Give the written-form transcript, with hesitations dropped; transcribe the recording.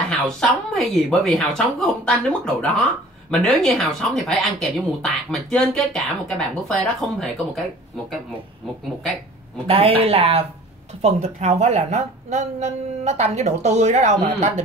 Hàu sống hay gì, bởi vì hàu sống cũng không tanh đến mức độ đó. Mà nếu như hàu sống thì phải ăn kèm với mù tạt, mà trên cái cả một cái bàn buffet đó không hề có một cái Đây là phần thịt hàu, phải là nó tanh cái độ tươi đó đâu mà tanh.